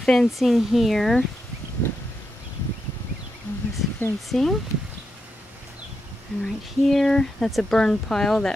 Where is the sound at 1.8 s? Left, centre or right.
Left.